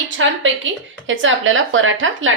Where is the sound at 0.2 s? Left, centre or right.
Right.